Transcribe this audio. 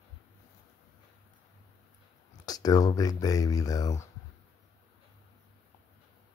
Still a big baby, though.